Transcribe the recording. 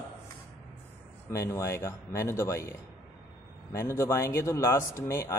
मेनू आएगा, मेनू दबाइए। मेनू दबाएंगे तो लास्ट में।